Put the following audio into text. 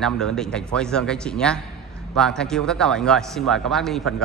5 đường Định, thành phố Hải Dương các anh chị nhé. Vâng, thank you tất cả mọi người. Xin mời các bác đi phần.